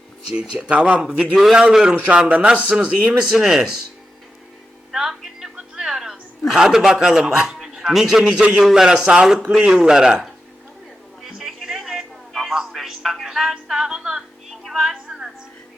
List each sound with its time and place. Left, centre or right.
0.5 s a man's voice: centre
4.9 s a sound: centre
5.5 s music: centre
6.5 s a man's voice: centre
11.2 s music: centre
14.5 s music: centre